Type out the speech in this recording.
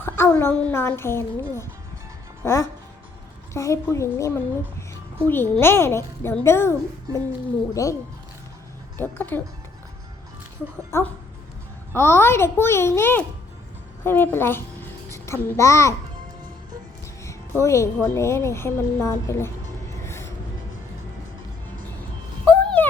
เอาลงนอนแทนนี่ไง ฮะ จะให้ผู้หญิงนี่มันไม่ผู้หญิงแน่เลยเดี๋ยวดื้อมันหมูเด้ง เดี๋ยวก็เถอะ เอ้า โอ้ยเด็กผู้หญิงนี่ ไม่เป็นไร ฉันทำได้ ผู้หญิงคนนี้เนี่ยให้มันนอนไปเลย โอ้ย